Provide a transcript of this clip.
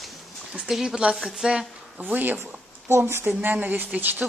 Скажіть, будь ласка, це вияв помсти, ненависті, чи то